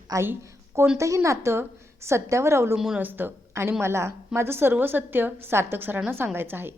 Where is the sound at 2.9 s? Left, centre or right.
Right.